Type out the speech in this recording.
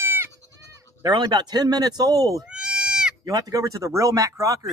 They're only about 10 minutes old. You'll have to go over to the real Matt Crocker.